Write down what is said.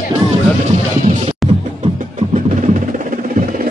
Yoo,